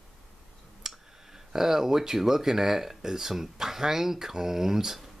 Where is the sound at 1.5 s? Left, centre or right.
Centre.